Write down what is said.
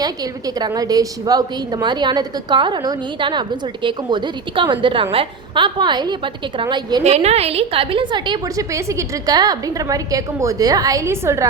கேள்வி கேட்குறாங்க. டே சிவாவுக்கு இந்த மாதிரி ஆனதுக்கு காரணம் நீ தானே அப்படின்னு சொல்லிட்டு கேட்கும்போது ரித்திகா வந்துடுறாங்க. அப்போ ஐலியை பார்த்து கேட்குறாங்க, என்ன ஐலி கபிலன் சட்டையை பிடிச்சி பேசிக்கிட்டு இருக்க அப்படின்ற மாதிரி கேட்கும்போது ஐலி சொல்றாங்க.